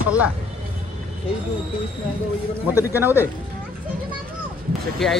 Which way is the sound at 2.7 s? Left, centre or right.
Centre.